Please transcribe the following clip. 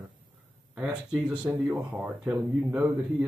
Ask Jesus into your heart. Tell him you know that he